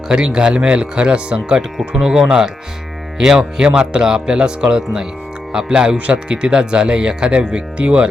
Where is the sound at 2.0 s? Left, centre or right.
Centre.